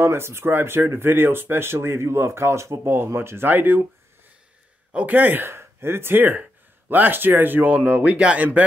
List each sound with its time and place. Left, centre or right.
0.0 s speech: right
4.9 s speech: right